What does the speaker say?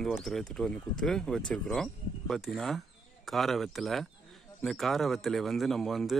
வந்து ஒருத்தர் எடுத்துகிட்டு வந்து கொடுத்து வச்சுருக்குறோம். பார்த்தீங்கன்னா கார வெத்தலை. இந்த கார வெத்தலை வந்து நம்ம வந்து